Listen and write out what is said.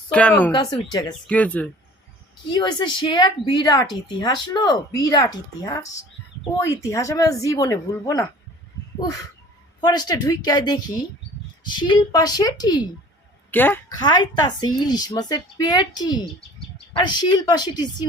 কেন? চরক গাছে উঠে গেছে। কি হয়েছে? কি হয়েছে, সে এক বিরাট ইতিহাস লো, বিরাট ইতিহাস। ও ইতিহাস আমার জীবনে ভুলবো না। উফ, ফরেস্টে ঢুইকায় দেখি শিল্পা শেঠি কে খাইতাছে ইলিশ মাছের পেটি। আর শিল্পা শেঠি।